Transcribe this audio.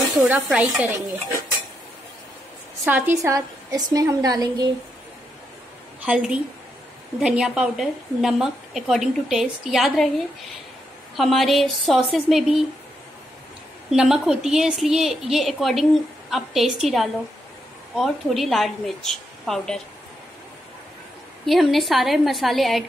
थोड़ा फ्राई करेंगे। साथ ही साथ इसमें हम डालेंगे हल्दी, धनिया पाउडर, नमक according to test. याद रहे हमारे सॉसेस में भी नमक होती है, इसलिए ये अकॉर्डिंग आप टेस्ट ही डालो। और थोड़ी लाल मिर्च पाउडर। ये हमने सारे मसाले ऐड।